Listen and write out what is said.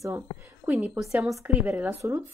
Quindi possiamo scrivere la soluzione.